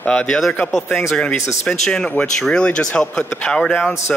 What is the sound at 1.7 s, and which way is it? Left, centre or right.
Speech, centre.